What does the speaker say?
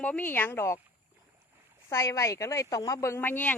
บ่มีหยังดอก ใส่ไว้ก็เลยต้องมาเบิงมาแย่ง